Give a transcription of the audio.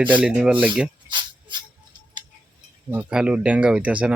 ডালি নিবার লাগে। খালুর ডেঙ্গা হইতেছে না।